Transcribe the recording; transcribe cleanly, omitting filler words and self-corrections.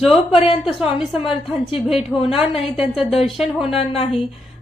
जोपर्यंत स्वामी समर्थांची भेट होणार नाही, त्यांचं दर्शन होणार नाही.